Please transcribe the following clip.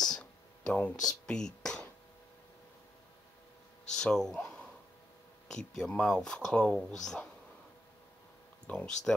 Don't speak. So keep your mouth closed. Don't step.